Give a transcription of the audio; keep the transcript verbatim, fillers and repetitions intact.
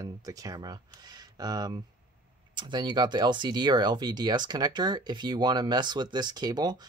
The camera. Um, then you got the L C D or L V D S connector. If you want to mess with this cable,